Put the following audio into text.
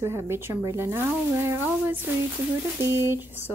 We have beach umbrella now. We're always ready to go to the beach. So.